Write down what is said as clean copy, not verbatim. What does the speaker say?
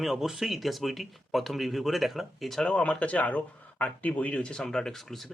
আমি অবশ্যই ইতিহাস বইটি প্রথম রিভিউ করে দেখালাম। এছাড়াও আমার কাছে আরও 8টি বই রয়েছে সম্রাট এক্সক্লুসিভ।